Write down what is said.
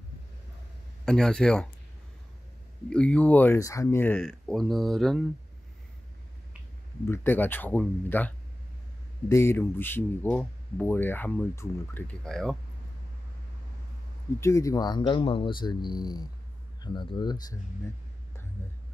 안녕하세요. 6월 3일 오늘은 물때가 조금입니다. 내일은 무심이고 모레 한물 두물 그렇게 가요. 이쪽에 지금 안강망 어선이 하나 둘 셋 넷 다섯.